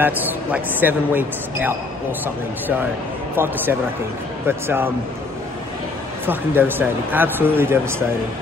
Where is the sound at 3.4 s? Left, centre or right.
Centre.